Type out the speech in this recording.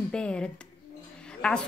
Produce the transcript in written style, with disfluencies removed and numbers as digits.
بارد.